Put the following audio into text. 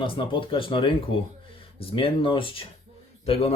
Nas napotkać na rynku. Zmienność tego.